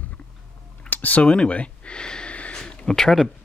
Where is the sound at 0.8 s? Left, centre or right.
Left.